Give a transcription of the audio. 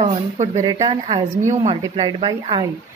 Could be written as mu multiplied by I.